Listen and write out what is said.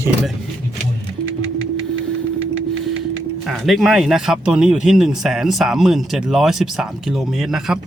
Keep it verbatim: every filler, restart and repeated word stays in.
เคเลย อ่าเลขไมล์นะครับ ตัวนี้อยู่ที่ หนึ่งแสนสามหมื่นเจ็ดร้อยสิบสาม กิโลเมตรนะครับ